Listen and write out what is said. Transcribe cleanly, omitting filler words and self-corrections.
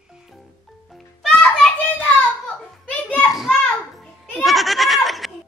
Pausa de novo! Me devolve! Me devolve!